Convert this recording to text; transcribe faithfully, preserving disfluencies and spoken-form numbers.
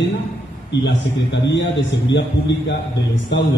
Y la Secretaría de Seguridad Pública del Estado de